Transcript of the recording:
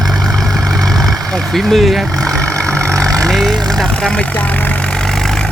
ต้องฝีมือครับ อันนี้ระดับปรมาจารย์แล้วนะ